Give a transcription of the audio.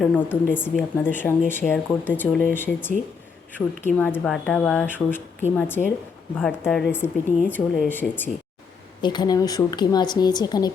নতুন রেসিপি আপনাদের সঙ্গে শেয়ার করতে চলে এসেছি। শুটকি মাছ বাটা বা শুটকি মাছের ভর্তার রেসিপি নিয়ে চলে এসেছি। এখানে আমি শুটকি মাছ নিয়েছি, এখানে।